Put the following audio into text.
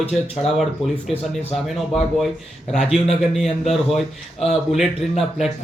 છે, છડાવાડ પોલીસ સ્ટેશનની સામેનો ભાગ હોય, રાજીવનગરની અંદર હોય, બુલેટ ટ્રેનના પ્લેટફોર્મ.